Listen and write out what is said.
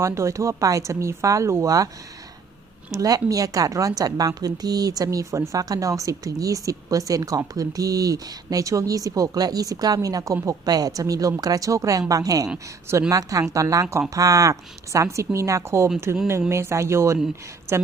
อนโดยทั่วไปจะมีฟ้าหลัว และมีอากาศร้อนจัดบางพื้นที่ จะมีฝนฟ้าคะนอง 10-20% ของพื้นที่ ในช่วง 26 และ 29 มีนาคม 68 จะมีลมกระโชกแรงบางแห่ง ส่วนมากทางตอนล่างของภาค 30 มีนาคมถึง 1 เมษายน จะ